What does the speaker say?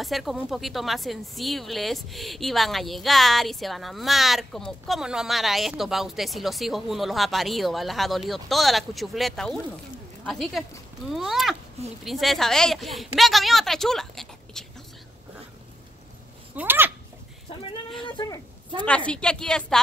Ser como un poquito más sensibles y van a llegar y se van a amar. Como, ¿cómo no amar a estos, va usted, si los hijos uno los ha parido, va? Les ha dolido toda la cuchufleta uno. Así que, ¡mua!, mi princesa bella. Venga, mi otra chula. Así que aquí está.